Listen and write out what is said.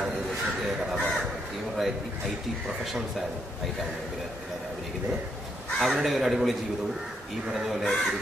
ഇതിലെ ശ്രദ്ധേയ കഥാപാത്രങ്ങൾ. ഇവരുടെ IT professionals ആയിട്ടാണ് ഇവർ എല്ലാവരും അഭിനയിക്കുന്നത്. അവരുടെ ഒരു അടിപൊളി ജീവിതവും ഈ പറഞ്ഞ പോലെ.